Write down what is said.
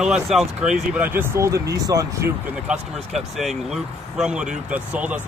That sounds crazy, but I just sold a Nissan Juke and the customers kept saying Luke from Leduc that sold us